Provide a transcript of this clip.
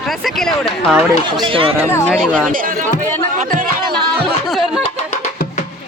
பாவடையை பிடிச்சிட்டு வரேன், முன்னாடி வா.